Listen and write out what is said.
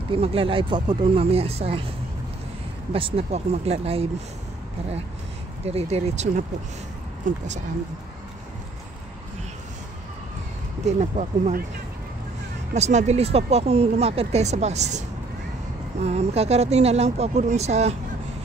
Di magla-live po ako doon mamaya, sa bus na po ako magla-live para dire-diretso na po punta sa amin. Hindi na po ako mas mabilis pa po akong lumakad kaysa bus. Makakarating na lang po ako doon sa